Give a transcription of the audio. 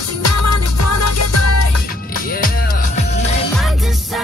나만을 원하게 돼. Yeah. 날 만든.